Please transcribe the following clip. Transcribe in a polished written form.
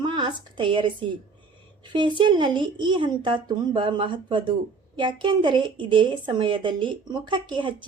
Mask ತಯಾರಿಸಿ. ಫೇಶಿಯಲ್ನಲ್ಲಿ ಈ ಹಂತ ತುಂಬ ಮಹತ್ವದ್ದು, ಯಾಕೆಂದರೆ ಇದೇ ಸಮಯದಲ್ಲಿ ಮುಖಕ್ಕೆ ಹಚ್ಚಿ.